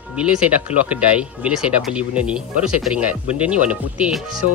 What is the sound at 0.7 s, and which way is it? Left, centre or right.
Speech, left.